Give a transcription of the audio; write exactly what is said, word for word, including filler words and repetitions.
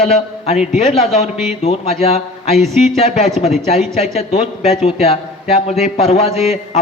झालं आणि डीएडला जाऊन मी दोन माझ्या ऐंशीच्या बॅचमध्ये, चाळीस चाळीसच्या दोन बॅच होत्या, त्यामध्ये परवा जे.